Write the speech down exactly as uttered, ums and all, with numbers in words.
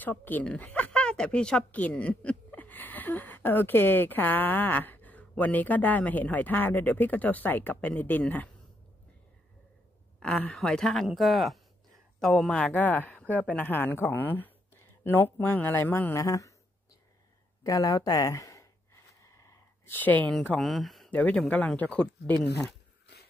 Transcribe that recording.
ชอบกิน แต่พี่ชอบกิน โอเคค่ะ วันนี้ก็ได้มาเห็นหอยทากด้วยเดี๋ยวพี่ก็จะใส่กลับไปในดินค่ะ อ่ะ หอยทากก็โตมาก็เพื่อเป็นอาหารของนกมั่งอะไรมั่งนะฮะ ก็แล้วแต่ chain ของ เดี๋ยวพี่จุ๋มกำลังจะขุดดินค่ะ